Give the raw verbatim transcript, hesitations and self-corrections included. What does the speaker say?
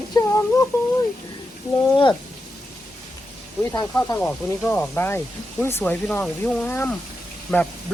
จองโอ้ยเลิศ อุ้ยทางเข้าทางออกตรงนี้ก็ออกได้ อุ้ยสวยพี่น้องวิวงาม แบบ